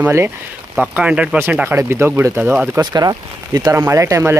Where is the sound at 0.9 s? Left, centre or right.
Centre.